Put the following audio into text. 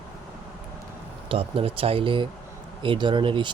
তো আপনারা চাইলে এই ধরনের।